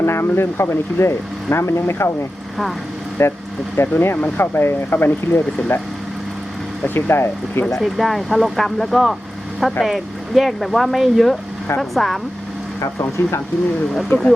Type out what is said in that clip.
น้ำมันเริ่มเข้าไปในขี้เลื่อย น้ำมันยังไม่เข้าไง ค่ะ แต่ตัวเนี้ยมันเข้าไปในขี้เลื่อยไปเสร็จแล้วก็เช็คได้โอเคแล้ว เช็คได้ ถ้าเรากำแล้วก็ถ้าแตกแยกแบบว่าไม่เยอะ ครับ สักสาม ครับสองชิ้นสามชิ้นนี่ ก็คือ